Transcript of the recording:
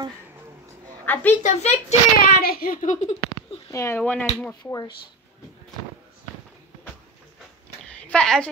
I beat the victory out of him. Yeah, the one has more force. If I actually.